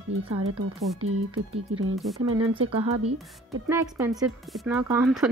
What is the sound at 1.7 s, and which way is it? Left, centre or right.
Speech, right.